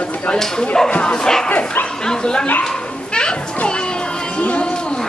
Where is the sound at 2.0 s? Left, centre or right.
Left.